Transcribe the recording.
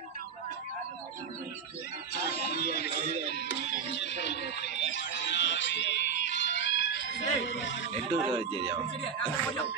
Network coverage ஏரியாவா?